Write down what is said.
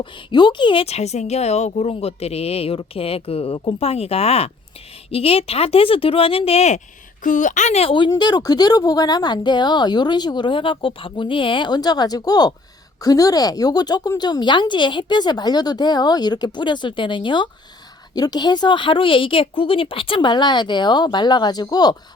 여기에 잘 생겨요. 그런 것들이 요렇게 그 곰팡이가 이게 다 돼서 들어왔는데 그 안에 온 대로 그대로 보관하면 안 돼요. 요런 식으로 해갖고 바구니에 얹어가지고 그늘에 요거 조금 좀 양지에 햇볕에 말려도 돼요. 이렇게 뿌렸을 때는요. 이렇게 해서 하루에 이게 구근이 바짝 말라야 돼요. 말라가지고.